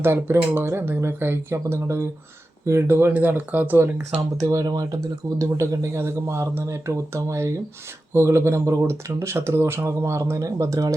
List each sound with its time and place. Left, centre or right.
0.0 s speech: right
3.1 s speech: right
4.4 s speech: right
5.4 s speech: right